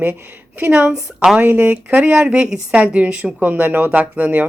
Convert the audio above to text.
Finans, aile, kariyer ve içsel dönüşüm konularına odaklanıyor.